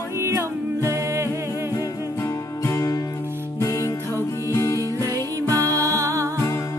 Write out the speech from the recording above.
Oiramle Ningthougi Leima.